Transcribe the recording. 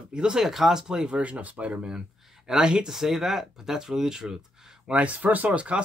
He looks like a cosplay version of Spider-Man. And I hate to say that, but that's really the truth. When I first saw his